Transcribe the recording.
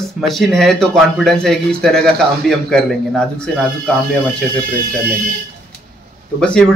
Machine है तो confidence है कि इस तरह का काम भी हम कर लेंगे, नाजुक से नाजुक काम भी हम अच्छे से प्रेस कर लेंगे। तो बस ये।